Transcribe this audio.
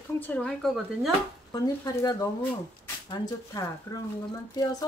통째로 할 거거든요. 겉이파리가 너무 안 좋다 그러는 것만 떼어서.